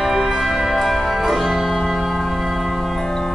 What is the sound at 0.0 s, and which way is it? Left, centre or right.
Music, centre.